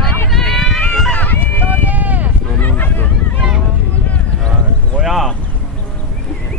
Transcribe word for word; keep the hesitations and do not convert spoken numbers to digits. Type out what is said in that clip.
Så lugnt och lugnt. Ja.